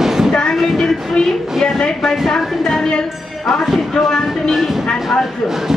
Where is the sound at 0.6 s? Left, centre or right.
Centre.